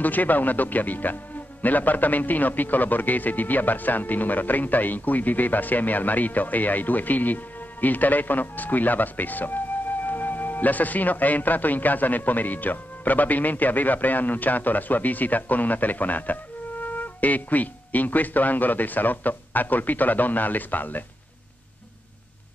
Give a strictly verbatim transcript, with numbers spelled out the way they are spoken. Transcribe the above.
Conduceva una doppia vita. Nell'appartamentino piccolo borghese di via Barsanti numero trenta, in cui viveva assieme al marito e ai due figli, il telefono squillava spesso. L'assassino è entrato in casa nel pomeriggio. Probabilmente aveva preannunciato la sua visita con una telefonata. E qui, in questo angolo del salotto, ha colpito la donna alle spalle.